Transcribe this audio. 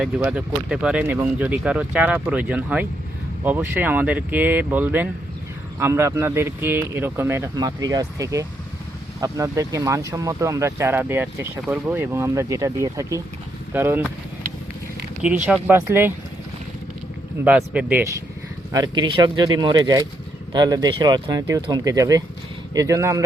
যোগাযোগ করতে পারেন এবং যদি কারো চারা প্রয়োজন হয় অবশ্যই আমাদেরকে বলবেন। আমরা আপনাদেরকে এরকমের মাতৃগাছ থেকে আপনাদেরকে মানসম্মত আমরা চারা দেওয়ার চেষ্টা করব এবং আমরা যেটা দিয়ে থাকি, কারণ কৃষক বাঁচলে বাঁচবে দেশ, আর কৃষক যদি মরে যায় তাহলে দেশের অর্থনীতিও থমকে যাবে। এজন্য আমরা।